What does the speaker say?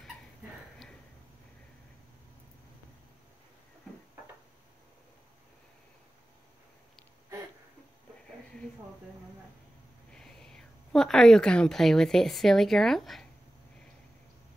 She just holds it in my mouth. Well, are you going to play with it, silly girl?